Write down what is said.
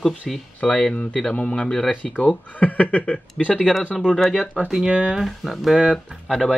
Cukup sih, selain tidak mau mengambil resiko. Bisa 360 derajat pastinya, not bad. Ada.